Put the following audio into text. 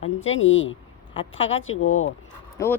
완전히 다 타가지고. 요거.